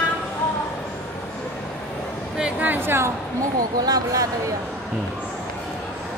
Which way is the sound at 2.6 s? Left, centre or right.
Right.